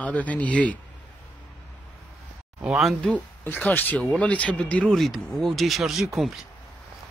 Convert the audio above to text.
هذا ثاني هاي، وعنده ال cache تاعو، والله اللي تحب ديرو rideau، هو جاي chargé complet.